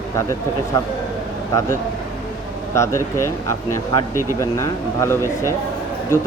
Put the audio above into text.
তাদের থেকে তাদেরকে আপনি হাড্ডি দিবেন না, ভালোবেসে।